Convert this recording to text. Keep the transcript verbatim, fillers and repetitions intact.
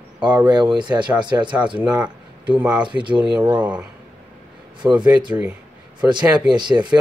All Red Wings had Triceratops do not do Miles P. Julian wrong. For the victory. For the championship. Feel